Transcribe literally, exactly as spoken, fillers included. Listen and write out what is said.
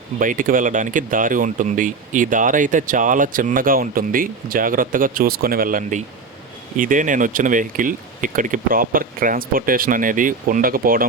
బయటికి వెళ్ళడానికి దారి ఉంటుంది. ఈ దారి అయితే చాలా చిన్నగా ఉంటుంది, జాగ్రత్తగా చూసుకొని వెళ్ళండి. ఇదే నేను వచ్చిన వెహికల్. ఇక్కడికి ప్రాపర్ ట్రాన్స్పోర్టేషన్ అనేది ఉండకపోవడం.